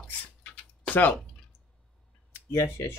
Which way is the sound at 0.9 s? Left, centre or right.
Left.